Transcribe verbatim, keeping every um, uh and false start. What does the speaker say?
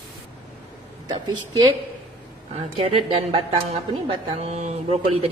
Letak fish cake, uh, carrot dan batang apa ni, batang brokoli tadi.